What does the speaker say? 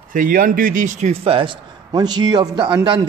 So you undo these two first. Once you have undone